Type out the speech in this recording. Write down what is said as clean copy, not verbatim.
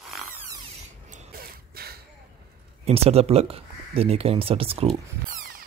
Insert the plug, then you can insert a screw.